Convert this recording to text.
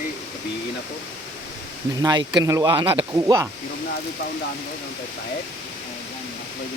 Sabihin na po. Nanaikan haluana dakuha. Pero na agi paundahan ko ng pepsite.